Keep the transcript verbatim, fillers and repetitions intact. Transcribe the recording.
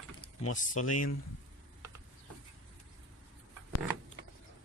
موصلين.